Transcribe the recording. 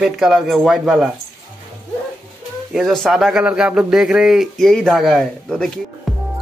सफेद कलर के व्हाइट वाला, ये जो सादा कलर का आप लोग देख रहे हैं यही धागा है। तो देखिए।